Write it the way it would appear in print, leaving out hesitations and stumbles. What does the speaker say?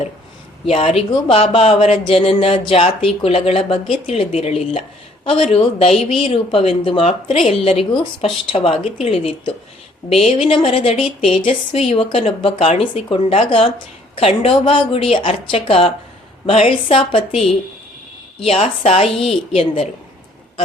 ಯಾರಿಗೂ ಬಾಬಾ ಅವರ ಜನನ, ಜಾತಿ, ಕುಲಗಳ ಬಗ್ಗೆ ತಿಳಿದಿರಲಿಲ್ಲ. ಅವರು ದೈವೀ ರೂಪವೆಂದು ಮಾತ್ರ ಎಲ್ಲರಿಗೂ ಸ್ಪಷ್ಟವಾಗಿ ತಿಳಿದಿತ್ತು. ಬೇವಿನ ಮರದಡಿ ತೇಜಸ್ವಿ ಯುವಕನೊಬ್ಬ ಕಾಣಿಸಿಕೊಂಡಾಗ ಖಂಡೋಬಾ ಗುಡಿಯ ಅರ್ಚಕ ಮಹಳ್ಸಾಪತಿ "ಯಾ ಸಾಯಿ" ಎಂದರು.